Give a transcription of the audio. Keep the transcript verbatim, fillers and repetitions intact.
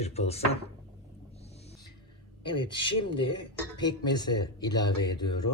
Çırpılsın. Evet, şimdi pekmezi ilave ediyorum.